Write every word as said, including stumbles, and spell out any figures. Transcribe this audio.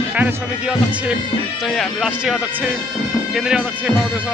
कार्य समिति अध्यक्ष चाहिँ हामी राष्ट्रिय अध्यक्ष, केन्द्रीय अध्यक्ष पाउँदैछौँ।